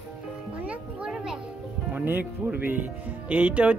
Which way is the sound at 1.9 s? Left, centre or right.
Right.